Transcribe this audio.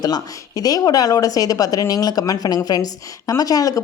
இதே ஒரு அளவோட செய்து பார்த்துட்டு நீங்களும் கமெண்ட் பண்ணுங்கள் ஃப்ரெண்ட்ஸ். நம்ம சேனலுக்கு.